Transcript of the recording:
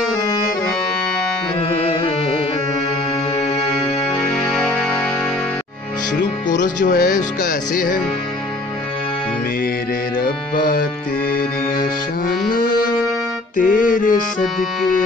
शुरू कोरस जो है उसका ऐसे है। मेरे रब्बा तेरियां शानां तेरे सदके।